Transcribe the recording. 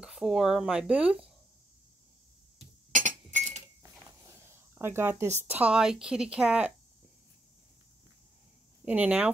For my booth, I got this Ty kitty cat in and out.